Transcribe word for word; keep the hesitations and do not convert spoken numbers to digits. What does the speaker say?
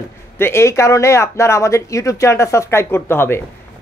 তো এই কারণে আপনার আমাদের ইউটিউব চ্যানেলটা সাবস্ক্রাইব করতে হবে।